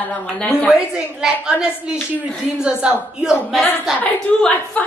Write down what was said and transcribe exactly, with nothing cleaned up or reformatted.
We're waiting. Like, honestly, she redeems herself. Yo, my sister. I do. I.